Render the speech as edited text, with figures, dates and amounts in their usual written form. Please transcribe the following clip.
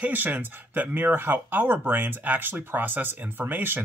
That mirror how our brains actually process information.